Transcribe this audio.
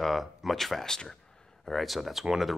much faster. All right, so that's one of the